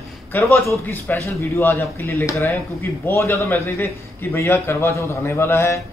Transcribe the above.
करवा चौथ की special video आज आपके लिए लेकर आए हैं, क्योंकि बहुत ज्यादा मैसेज थे कि भैया करवा चौथ आने वाला है।